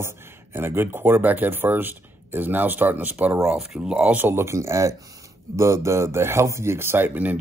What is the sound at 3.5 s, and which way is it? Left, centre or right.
Speech, centre.